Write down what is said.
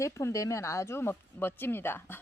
제품 되면 아주 멋집니다.